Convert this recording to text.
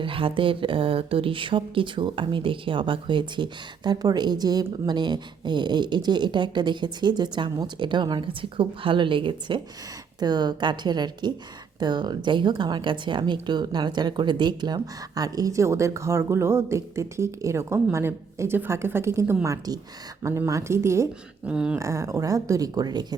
হাতের তৈরি সব কিছু আমি দেখে অবাক হয়েছি। তারপর এই যে মানে এই যে এটা একটা দেখেছি যে চামচ, এটাও আমার কাছে খুব ভালো লেগেছে, তো কাঠের আর কি। তো যাই হোক, আমার কাছে আমি একটু নাড়াচাড়া করে দেখলাম। আর এই যে ওদের ঘরগুলো দেখতে ঠিক এরকম, মানে এই যে ফাঁকে ফাঁকে কিন্তু মাটি, মানে মাটি দিয়ে ওরা তৈরি করে রেখেছে।